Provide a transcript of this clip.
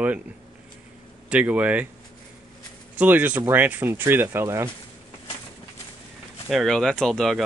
It dig away. It's literally just a branch from the tree that fell down. There we go, that's all dug